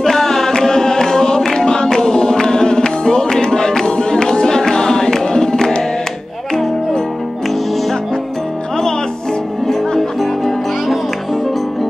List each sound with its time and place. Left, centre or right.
0.0 s music: centre
9.7 s music: centre